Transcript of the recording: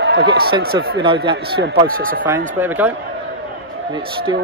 I get a sense of, you know, the atmosphere on both sets of fans. But there we go. And it's still